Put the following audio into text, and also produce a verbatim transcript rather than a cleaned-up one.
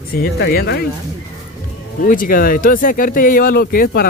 Sí, está bien, David. Uy, chica, David. Entonces, o sea que ahorita ya lleva lo que es para